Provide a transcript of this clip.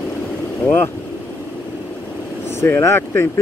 Ó. Será que tem peixe?